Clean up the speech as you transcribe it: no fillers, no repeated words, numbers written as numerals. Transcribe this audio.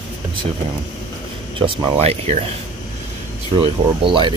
Let's see if I can adjust my light here. It's really horrible lighting.